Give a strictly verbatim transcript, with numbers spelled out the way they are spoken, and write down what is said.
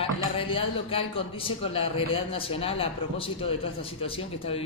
La realidad local condice con la realidad nacional a propósito de toda esta situación que está viviendo.